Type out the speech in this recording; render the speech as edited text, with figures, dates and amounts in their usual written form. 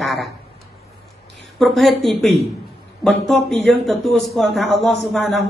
រៈ។ ប្រភេទទី2 បន្ទាប់ពីយើងទទួលស្គាល់ថាអល់ឡោះស៊ុបហានាហ៊ូ។